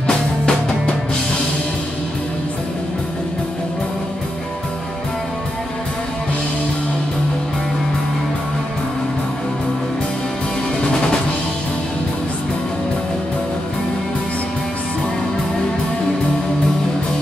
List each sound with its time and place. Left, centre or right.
0.0 s music: left